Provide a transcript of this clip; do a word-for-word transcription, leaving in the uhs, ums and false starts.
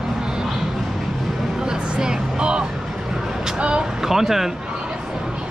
Oh, that's sick. Oh. Oh. Content.